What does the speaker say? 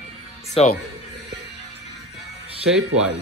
So, shape-wise,